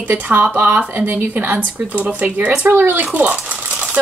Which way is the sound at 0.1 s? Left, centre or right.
Right.